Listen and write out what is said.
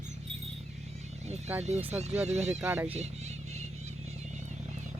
एका दिवसात ज्वारी झाली काढायची.